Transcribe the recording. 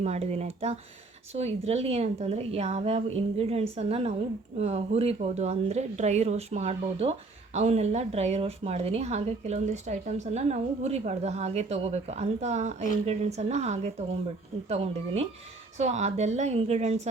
ಮಾಡಿದ್ದೀನಿ, ಆಯಿತಾ. ಸೊ ಇದರಲ್ಲಿ ಏನಂತಂದರೆ ಯಾವ್ಯಾವ ಇಂಗ್ರೀಡಿಯೆಂಟ್ಸನ್ನು ನಾವು ಹುರಿಬೋದು, ಅಂದರೆ ಡ್ರೈ ರೋಸ್ಟ್ ಮಾಡ್ಬೋದು, ಅವನ್ನೆಲ್ಲ ಡ್ರೈ ರೋಸ್ಟ್ ಮಾಡಿದ್ದೀನಿ. ಹಾಗೆ ಕೆಲವೊಂದಿಷ್ಟು ಐಟಮ್ಸನ್ನು ನಾವು ಹುರಿಬಾರ್ದು, ಹಾಗೆ ತೊಗೋಬೇಕು ಅಂತ ಇಂಗ್ರೀಡಿಯೆಂಟ್ಸನ್ನು ಹಾಗೆ ತೊಗೊಂಡಿದ್ದೀನಿ. ಸೊ ಅದೆಲ್ಲ ಇಂಗ್ರೀಡಿಯೆಂಟ್ಸನ್ನು.